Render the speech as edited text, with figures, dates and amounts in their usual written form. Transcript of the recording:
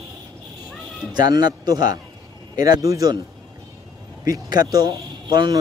জান্নাত তোহা, এরা দুজন বিখ্যাত পর্ণ।